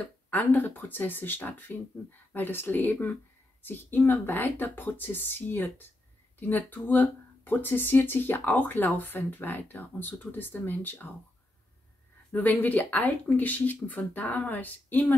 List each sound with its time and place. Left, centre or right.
0.3 s speech: left
12.3 s speech: left